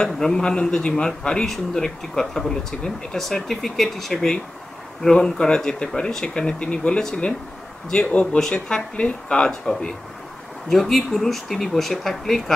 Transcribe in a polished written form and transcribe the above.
ব্রহ্মানন্দজি মহারাজ ভারী সুন্দর একটি কথা বলেছিলেন, এটা সার্টিফিকেট হিসেবেই গ্রহণ করা যেতে পারে। সেখানে তিনি বলেছিলেন যে ও বসে থাকলেই কাজ হবে, যোগী পুরুষ তিনি বসে থাকলেই।